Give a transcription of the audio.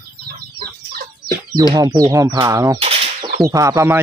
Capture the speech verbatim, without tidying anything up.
อยู่ห้อมภูห้อมผาเนาะ ภูผาป่าไม้.